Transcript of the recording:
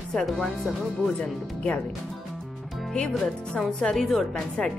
सर्वांसह भोजन घ्यावे. हे व्रत संसारी जोडप्यांसाठी.